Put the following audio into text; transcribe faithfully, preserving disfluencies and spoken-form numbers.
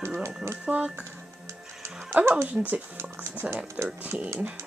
I don't give a fuck. I probably shouldn't say fuck since I am thirteen.